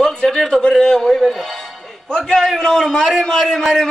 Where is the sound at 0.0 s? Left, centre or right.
Centre.